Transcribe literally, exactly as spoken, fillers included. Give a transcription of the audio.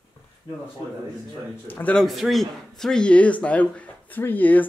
No, that's good, that is, yeah. I don't know, three, three years now. Three years.